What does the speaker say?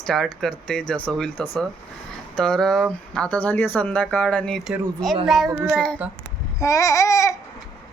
Start करते जसं होईल तसं. तर आता झाली आहे संध्याकाळ आणि इथे रुजूल आहे, बघू शकता.